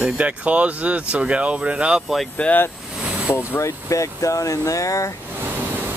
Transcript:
I think that closes it, so we got to open it up like that. Pulls right back down in there.